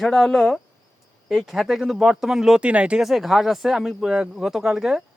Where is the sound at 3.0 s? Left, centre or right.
Centre.